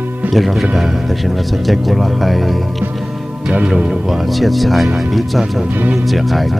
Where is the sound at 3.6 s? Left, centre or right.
Centre.